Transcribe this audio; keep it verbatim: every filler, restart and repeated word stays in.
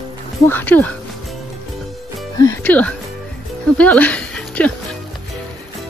哇，这，哎，这，不要了，这。